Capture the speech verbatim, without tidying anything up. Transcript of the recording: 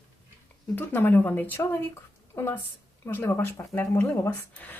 Тут намальований чоловік у нас, можливо, ваш партнер, можливо, у вас.